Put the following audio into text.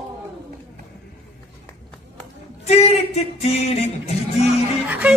띠리띠띠리 띠리띠리.